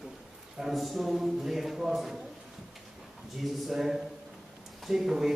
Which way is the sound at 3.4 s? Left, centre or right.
Centre.